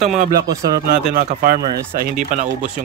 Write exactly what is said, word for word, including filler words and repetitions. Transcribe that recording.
Itong mga Black Australorp natin mga ka-farmers ay hindi pa naubos yung